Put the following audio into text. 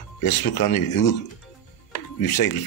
Respublikanın hüquq yüksək.